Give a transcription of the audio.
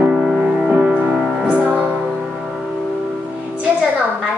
松。接着呢，我们把